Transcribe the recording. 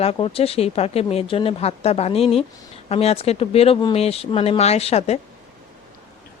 করছে, সেই ফাঁকে মেয়ের জন্য ভাতটা বানিয়ে নিই। আমি আজকে একটু বেরোবো মেয়ের মানে মায়ের সাথে।